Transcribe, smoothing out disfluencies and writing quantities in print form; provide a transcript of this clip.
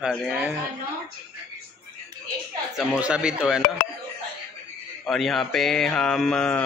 खा रहे हैं, समोसा भी तो है ना। और यहाँ पे हम।